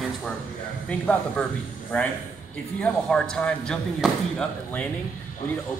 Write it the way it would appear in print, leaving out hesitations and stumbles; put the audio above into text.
Inchworm. Think about the burpee, right? If you have a hard time jumping your feet up and landing, we need to open.